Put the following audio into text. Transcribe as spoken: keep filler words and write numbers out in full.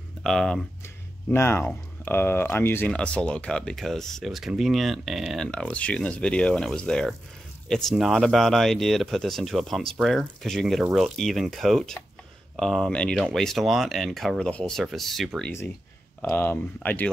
Um, now, uh, I'm using a solo cup because it was convenient and I was shooting this video and it was there. It's not a bad idea to put this into a pump sprayer because you can get a real even coat, um, and you don't waste a lot and cover the whole surface super easy. Um, I do